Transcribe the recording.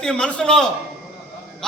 మనసులో.